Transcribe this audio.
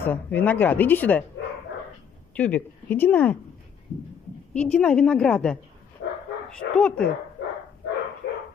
Виноград. Иди сюда. Тюбик, иди на. Иди на винограда. Что ты?